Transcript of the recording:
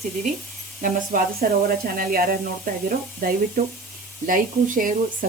ಇದ್ದೀವಿ. ನಮ್ಮ ಸ್ವಾದ ಸರೋವರ ಚಾನಲ್ ಯಾರ್ಯಾರು ನೋಡ್ತಾ ಇದ್ದೀರೋ, ದಯವಿಟ್ಟು ಲೈಕು, ಶೇರು.